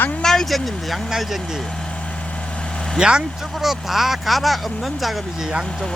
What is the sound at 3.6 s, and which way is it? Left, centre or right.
Speech, centre.